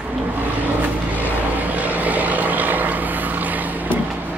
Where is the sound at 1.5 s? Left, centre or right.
Right.